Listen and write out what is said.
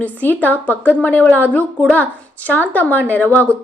ಸೀತಾ ಪಕ್ಕದ ಮನೆಯವಳಾದ್ರೂ ಕೂಡ ಶಾಂತಮ್ಮ ನೆರವಾಗುತ್ತಾರೆ.